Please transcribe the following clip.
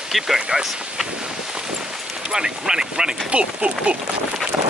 Keep going, guys. Running, running, running. Boom, boom, boom.